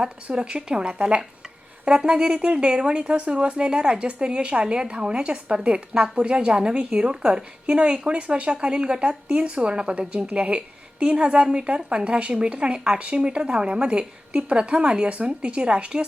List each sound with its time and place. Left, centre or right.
0.0 s speech: centre